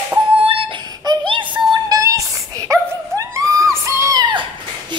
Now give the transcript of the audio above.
Cool and he's so nice. Everyone loves him.